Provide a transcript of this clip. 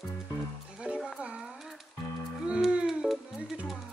대가리 박아. 나 이게 좋아.